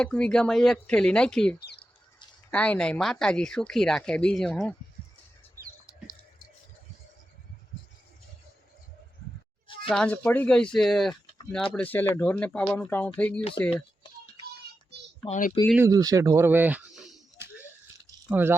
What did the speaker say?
એક વીઘામાં એક થેલી નાખી. કાંઈ નહીં, માતાજી સુખી રાખે, બીજું હું. સાંજ પડી ગઈ છે ને આપણે છેલ્લે ઢોરને પાવાનું ટાણું થઈ ગયું છે. પાણી પી લીધું છે ઢોરવે. હવે.